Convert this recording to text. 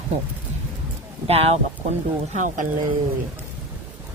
6 ดาวกับคนดูเท่ากันเลย